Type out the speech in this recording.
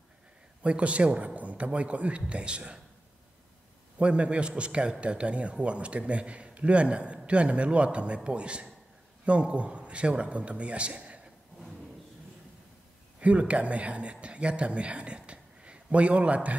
Voiko seurakunta, voiko yhteisö, voimmeko joskus käyttäytyä niin huonosti, että me työnnämme luotamme pois jonkun seurakuntamme jäsenen. Hylkäämme hänet, jätämme hänet. Voi olla, että